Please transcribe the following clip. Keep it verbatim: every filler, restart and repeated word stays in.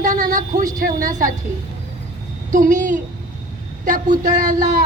पंतप्रधानांना खुश ठेवण्यासाठी तुम्ही त्या पुतळ्याला.